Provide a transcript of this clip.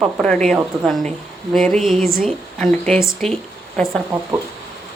పప్పు రెడీ అవుతుందండి. Very easy and tasty పెసరపప్పు.